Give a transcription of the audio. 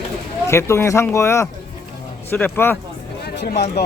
개똥이 산 거야? 쓰레빠? 17만 동.